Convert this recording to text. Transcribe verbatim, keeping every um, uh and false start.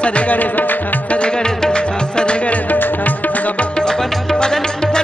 रे ग रे सा रे ग रे सा रे ग रे सा ग प प प ध।